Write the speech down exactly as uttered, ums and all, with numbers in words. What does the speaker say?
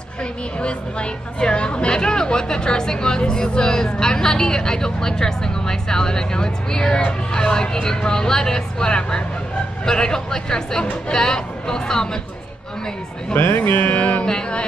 Creamy. It was light. Yeah. I don't know what the dressing was. It was, I'm not eating, I don't like dressing on my salad. I know it's weird. I like eating raw lettuce, whatever. But I don't like dressing. That balsamic was amazing. Banging. Banging.